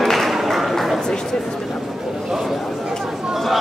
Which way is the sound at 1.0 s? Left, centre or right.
Centre.